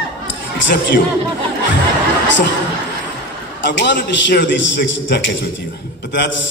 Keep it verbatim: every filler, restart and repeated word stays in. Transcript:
Except you. So, I wanted to share these six decades with you, but that's